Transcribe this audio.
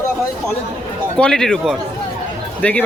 কোয়ালিটির উপর। দেখি।